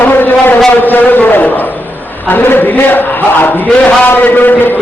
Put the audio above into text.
వాడు ఎలా వచ్చాడో చూడాలి. అందుకని విదేహ అనేటువంటి.